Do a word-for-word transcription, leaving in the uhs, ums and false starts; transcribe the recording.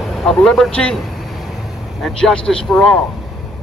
Of liberty and justice for all.